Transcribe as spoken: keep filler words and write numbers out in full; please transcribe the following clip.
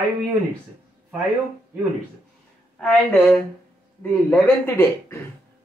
Five units, five units. And uh, the eleventh day.